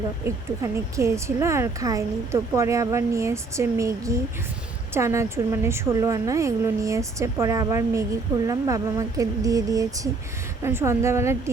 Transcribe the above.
একটুখানি খেয়েছিল আর খায়নি। তো পরে আবার নিয়ে এসছে ম্যাগি, চানাচুর মানে 16 আনা এগুলো নিয়ে এসছে। পরে আবার ম্যাগি করলাম, বাবা মাকে দিয়ে দিয়েছি। কারণ সন্ধ্যাবেলা।